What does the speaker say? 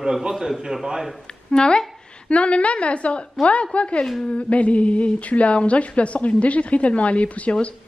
La grotte, elle est pareil. Ah ouais? Non mais même, ça... Ouais, quoi qu'elle... Bah, elle est... Tu l'as... On dirait que tu la sors d'une déchetterie tellement elle est poussiéreuse.